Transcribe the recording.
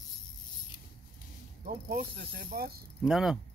Don't post this, eh, boss? No, no.